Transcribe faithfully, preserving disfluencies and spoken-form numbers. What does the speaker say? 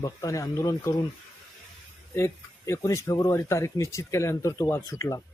भक्तांनी आंदोलन करून एक एकोणीस फेब्रुवारी तारीख निश्चित केल्यानंतर तो वाद सुटला.